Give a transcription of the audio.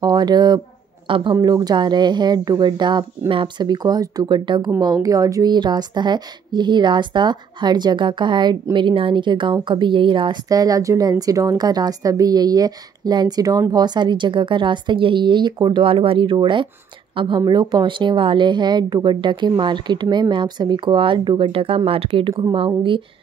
और अब हम लोग जा रहे हैं दुगड्डा। मैं आप सभी को आज दुगड्डा घुमाऊंगी। और जो ये रास्ता है, यही रास्ता हर जगह का है। मेरी नानी के गांव का भी यही रास्ता है। जो लैंसीडॉन का रास्ता भी यही है। लैंसीडॉन बहुत सारी जगह का रास्ता यही है। ये कोटद्वार वाली रोड है। अब हम लोग पहुंचने वाले हैं दुगड्डा के मार्केट में। मैं आप सभी को आज दुगड्डा का मार्केट घुमाऊंगी।